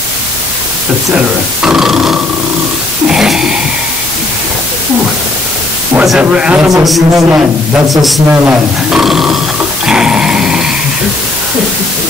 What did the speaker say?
Et cetera. Whatever animal you That's a snow see. lion. That's a snow lion.